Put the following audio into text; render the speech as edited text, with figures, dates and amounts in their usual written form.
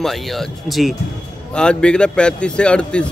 आई आज। जी। आज बिक रहा है 35 से 38।